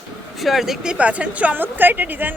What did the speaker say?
Sure, দেখতেই পাচ্ছেন চমৎকার একটা ডিজাইন।